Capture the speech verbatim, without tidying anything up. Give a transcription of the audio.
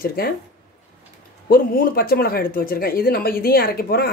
வச்சுருக்கேன். ஒரு மூணு பச்சை மிளகாய் எடுத்து வச்சுருக்கேன். இது நம்ம இதையும் அரைக்க போகிறோம்.